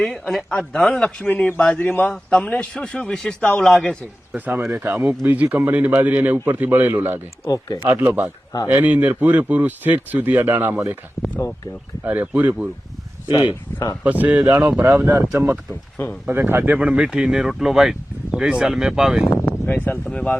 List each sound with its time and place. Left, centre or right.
0.0 s a man's voice: centre
1.2 s speech: left
2.0 s a man's voice: centre
4.4 s a man's voice: right
7.4 s speech: left
7.9 s a man's voice: right
11.2 s speech: left
12.0 s speech: right
14.3 s a man's voice: right
15.0 s speech: right
16.2 s a man's voice: right
16.6 s speech: right
19.5 s speech: left
20.1 s a man's voice: centre